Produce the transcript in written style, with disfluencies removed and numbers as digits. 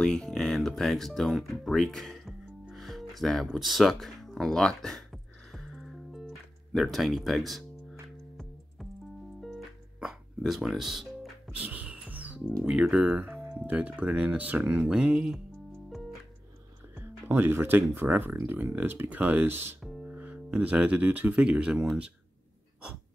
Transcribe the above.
And the pegs don't break, because that would suck a lot. They're tiny pegs. This one is weirder. Do I have to put it in a certain way? Apologies for taking forever in doing this, because I decided to do two figures at once.